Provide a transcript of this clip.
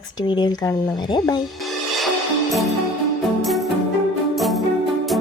Next വീഡിയോയിൽ കാണുന്നവരെ by.